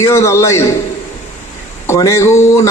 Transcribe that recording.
ಮುಗಿಯೋದಲ್ಲ ಇದು. ಕೊನೆಗೂ.